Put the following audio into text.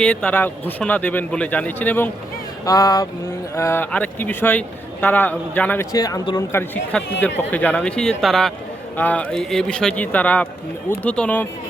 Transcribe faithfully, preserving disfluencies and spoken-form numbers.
তারা ঘোষণা দেবেন বলে জানিয়েছেন। এবং আহ, উম, আহ, আরেকটি বিষয় তারা জানা গেছে, আন্দোলনকারী শিক্ষার্থীদের পক্ষে জানা গেছে যে তারা আহ, এ- এ বিষয়টি তারা উম, ঊর্ধ্বতন।